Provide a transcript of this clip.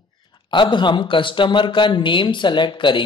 अब हम कस्टमर का नेम सेलेक्ट करेंगे।